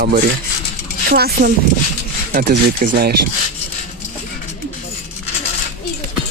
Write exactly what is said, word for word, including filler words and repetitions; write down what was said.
Таборі? Класно. А ти звідки знаєш?